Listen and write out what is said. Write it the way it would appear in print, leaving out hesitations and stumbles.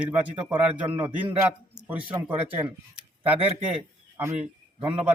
নির্বাচিত করার জন্য দিনরাত পরিশ্রম করেছেন, তাদেরকে আমি ধন্যবাদ।